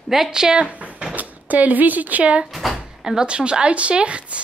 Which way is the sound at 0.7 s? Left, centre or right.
Right.